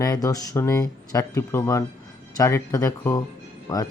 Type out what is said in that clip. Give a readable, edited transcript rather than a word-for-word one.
ন্যায় দর্শনে চারটি প্রমাণ। চারেরটা দেখো।